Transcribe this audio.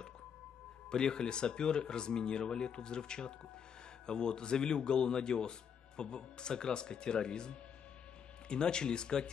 Приехали саперы, разминировали эту взрывчатку. Вот, завели уголовное дело с окраской терроризм и начали искать.